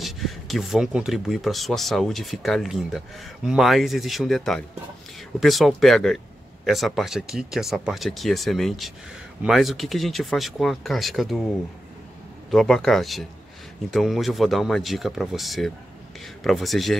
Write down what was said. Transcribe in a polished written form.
Que vão contribuir para sua saúde ficar linda. Mas existe um detalhe. O pessoal pega essa parte aqui, que essa parte aqui é semente, mas o que que a gente faz com a casca do abacate? Então hoje eu vou dar uma dica para você.